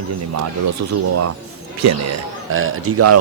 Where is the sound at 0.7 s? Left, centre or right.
Right.